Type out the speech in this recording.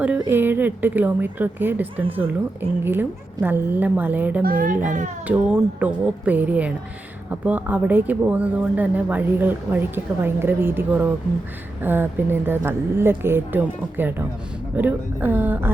ഒരു 7-8 കിലോമീറ്ററൊക്കെ ഡിസ്റ്റൻസ് ഉള്ളൂ. എങ്കിലും നല്ല മലയുടെ മേളിലാണ്, ഏറ്റവും ടോപ്പ് ഏരിയയാണ്. അപ്പോൾ അവിടേക്ക് പോകുന്നത് കൊണ്ട് തന്നെ വഴിക്കൊക്കെ ഭയങ്കര വീതി കുറവും, പിന്നെ എന്താ നല്ല കയറ്റവും ഒക്കെ കേട്ടോ. ഒരു